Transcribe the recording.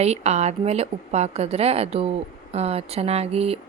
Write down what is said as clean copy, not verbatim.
ಆದಮೇಲೆ ಉಪ್ಪು ಹಾಕಿದ್ರೆ ಅದು ಚೆನ್ನಾಗಿ.